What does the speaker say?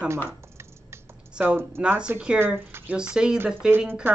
Come up. So not secure. You'll see the fitting curve.